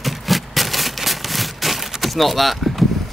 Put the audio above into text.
It's not that.